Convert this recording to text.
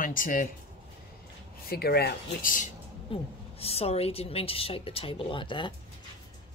Trying to figure out which... Oh, sorry, didn't mean to shake the table like that.